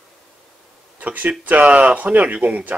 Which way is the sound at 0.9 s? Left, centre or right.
Right.